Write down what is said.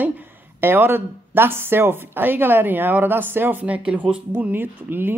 É hora da selfie. Aí, galerinha, é hora da selfie, né? Aquele rosto bonito, lindo.